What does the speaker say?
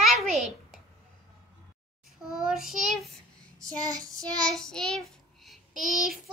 Rabbit. 4 sheep, S sheep, T.